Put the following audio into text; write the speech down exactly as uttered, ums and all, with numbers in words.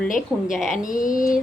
เล็กหุ่นใหญ่อันนี้